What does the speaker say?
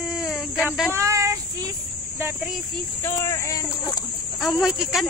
Ganda. The three sister and Amoy kikan.